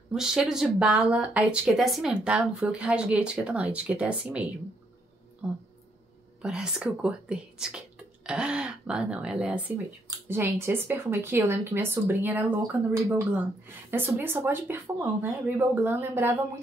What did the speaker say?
Um cheiro de bala. A etiqueta é assim mesmo, tá? Não foi eu que rasguei a etiqueta, não. A etiqueta é assim mesmo. Ó, parece que eu cortei a etiqueta. Mas não, ela é assim mesmo. Gente, esse perfume aqui, eu lembro que minha sobrinha era louca no Rebel Glam. Minha sobrinha só gosta de perfumão, né? Rebel Glam lembrava muito.